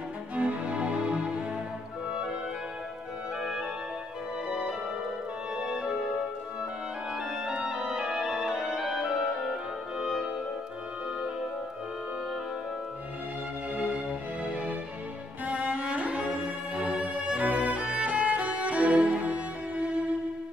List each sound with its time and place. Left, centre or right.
0.4 s music: right
3.3 s music: centre
6.6 s organ: centre
7.5 s music: centre
13.7 s music: right